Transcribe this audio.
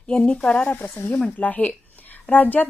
यांनी कराराप्रसंगी म्हटलं आहे. राज्यात.